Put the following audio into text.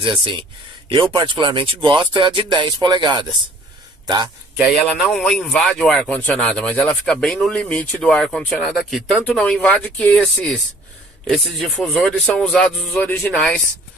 Dizer assim, eu particularmente gosto é a de 10 polegadas, tá? Que aí ela não invade o ar-condicionado, mas ela fica bem no limite do ar-condicionado aqui. Tanto não invade que esses difusores são usados os originais.